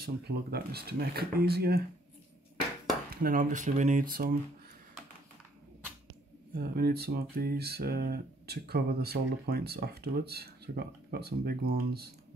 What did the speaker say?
Unplug that just to make it easier. And then obviously we need some of these to cover the solder points afterwards. So I've got some big ones.